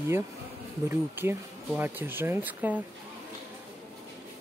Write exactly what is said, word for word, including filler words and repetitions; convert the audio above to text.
Брюки, платье женское.